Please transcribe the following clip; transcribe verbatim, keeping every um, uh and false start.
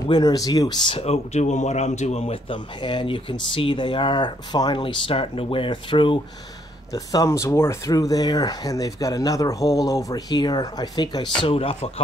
Winter's use out doing what I'm doing with them. And you can see they are finally starting to wear through. The thumbs wore through there, and they've got another hole over here. I think I sewed up a couple.